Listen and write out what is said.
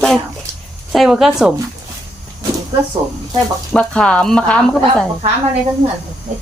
ใส่บักกะสม ก็สมใส่บัก บักขาม บักขามมันก็บ่ใส่ บักขามมาในทั้งเหือนใน